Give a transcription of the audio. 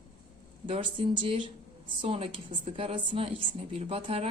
4 zincir, sonraki fıstık arasına ikisini bir batarak.